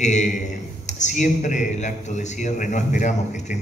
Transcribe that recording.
Siempre el acto de cierre no esperamos que esté.